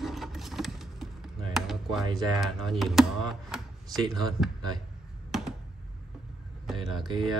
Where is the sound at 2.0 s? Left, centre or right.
Centre.